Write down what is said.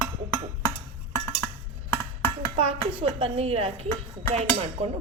ಉಪ್ಪು ಹಾಕಿ ಸ್ವಲ್ಪ ನೀರು ಹಾಕಿ ಗ್ರೈಂಡ್ ಮಾಡಿಕೊಂಡು.